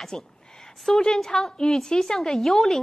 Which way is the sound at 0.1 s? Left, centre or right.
Left.